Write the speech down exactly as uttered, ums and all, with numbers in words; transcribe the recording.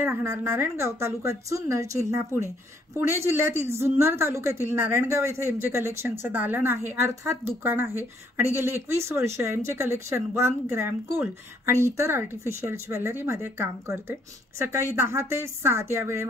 राहणार नारायणगाव, तालुका जुन्नर, जिल्हा पुणे. पुणे जिल्ह्यातील जुन्नर तालुक्यातील नारायणगाव येथे एम जे कलेक्शनचं दालन आहे, अर्थात दुकान आहे आणि गेली एकवीस वर्ष M J collection one gram gold आणि इतर आर्टिफिशियल ज्वेलरीमध्ये काम करते. सकाळी दहा ते सात या वेळेमध्ये.